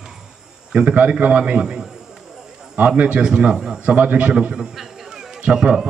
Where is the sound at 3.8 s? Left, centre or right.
Right.